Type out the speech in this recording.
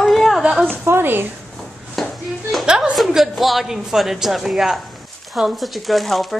Oh yeah, that was funny. That was some good vlogging footage that we got. Helen's such a good helper.